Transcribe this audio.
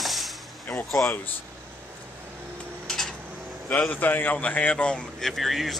And will close. The other thing on the handle, if you're using